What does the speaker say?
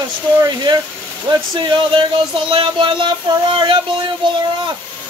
Story here. Let's see. Oh, there goes the Lambo and LaFerrari. Unbelievable, they're off.